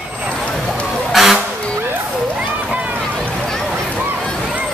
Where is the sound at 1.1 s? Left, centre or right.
Centre.